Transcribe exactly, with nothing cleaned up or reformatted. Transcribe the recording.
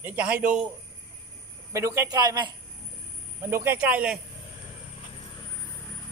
เดี๋ยวจะให้ดู ไปดูใกล้ๆไหม มันดูใกล้ๆเลย